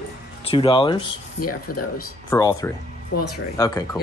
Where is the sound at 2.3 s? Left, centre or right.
Centre.